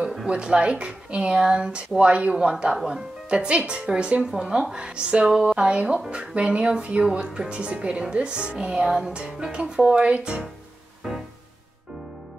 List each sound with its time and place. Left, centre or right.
0.3 s speech: centre
11.0 s music: centre